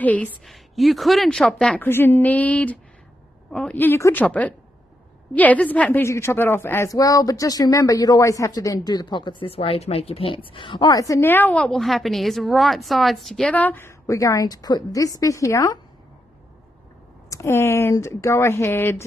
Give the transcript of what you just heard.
Piece, you couldn't chop that because you need, oh yeah, you could chop it. Yeah, if this is a pattern piece, you could chop that off as well. But just remember, you'd always have to then do the pockets this way to make your pants. All right, so now what will happen is right sides together, we're going to put this bit here and go ahead.